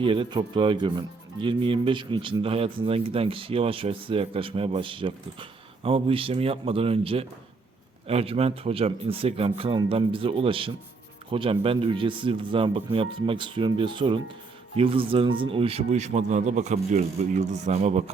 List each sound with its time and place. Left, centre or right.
0.0 s a man's voice: right